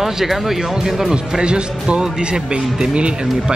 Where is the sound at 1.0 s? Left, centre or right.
Centre.